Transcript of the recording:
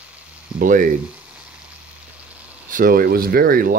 blade. So it was very